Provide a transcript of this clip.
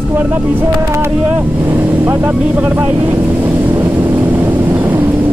वरना पीछे आ रही है, बट अब नहीं पकड़ पाएगी।